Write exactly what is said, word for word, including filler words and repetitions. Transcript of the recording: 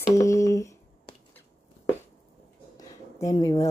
See, then we will.